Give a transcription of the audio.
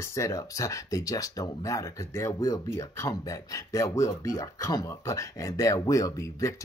Setups, they just don't matter, because there will be a comeback, there will be a come up, and there will be victory.